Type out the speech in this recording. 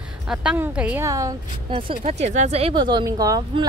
tăng cái sự phát triển ra rễ. Vừa rồi mình có.